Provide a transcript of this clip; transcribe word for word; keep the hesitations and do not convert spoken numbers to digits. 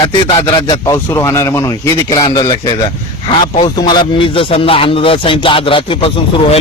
रात्रीत आज राज्यात पाऊस सुरू होणार आहे म्हणून हे देखील अंदाज लक्षात घ्या. हा पाऊस तुम्हाला मी जर समजा अंदाज सांगितलं, आज रात्रीपासून सुरू व्हायला.